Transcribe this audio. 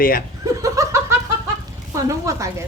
แดด หัวนมวัวตากแดด